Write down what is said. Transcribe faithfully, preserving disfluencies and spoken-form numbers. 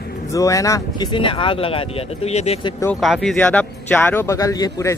जो है ना किसी ने आग लगा दिया था। तो ये देख सकते हो काफ़ी ज़्यादा चारों बगल ये पूरे।